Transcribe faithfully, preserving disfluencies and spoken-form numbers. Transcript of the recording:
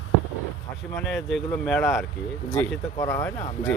খাসি মানে যেগুলো মেড়া আর কি, খাসি তো করা হয় না। জি।